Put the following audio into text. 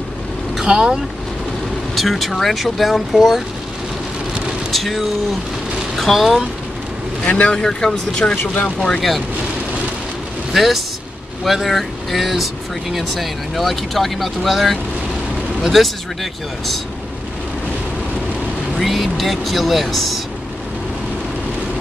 Calm to torrential downpour to calm, and now here comes the torrential downpour again. This weather is freaking insane. I know I keep talking about the weather, but this is ridiculous. Ridiculous.